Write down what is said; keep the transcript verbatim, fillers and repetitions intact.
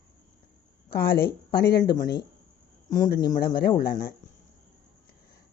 காலை பன்னிரெண்டு மணி மூன்று நிமிடம் வரை உள்ளன.